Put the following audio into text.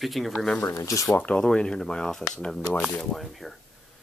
Speaking of remembering, I just walked all the way in here to my office and I have no idea why I'm here.